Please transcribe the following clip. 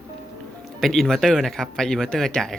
เป็นอินเวอร์เตอร์นะครับ ไฟอินเวอร์เตอร์จ่าย